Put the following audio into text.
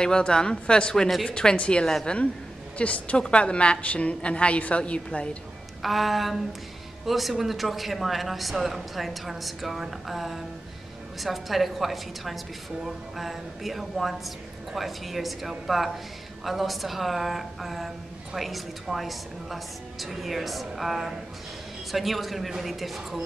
Well done. First win of 2011. Just talk about the match and how you felt you played. Well, obviously when the draw came out and I saw that I'm playing Tanasugarn, so I've played her quite a few times before. Beat her once quite a few years ago, but I lost to her quite easily twice in the last 2 years. So I knew it was going to be really difficult.